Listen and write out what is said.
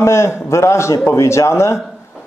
Mamy wyraźnie powiedziane,